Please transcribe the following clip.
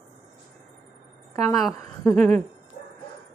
കാണാവോ?